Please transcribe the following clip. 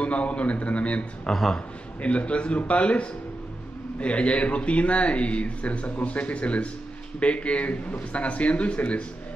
Uno a uno el entrenamiento. Ajá. En las clases grupales, allá hay rutina y se les aconseja y se les ve que lo que están haciendo y se les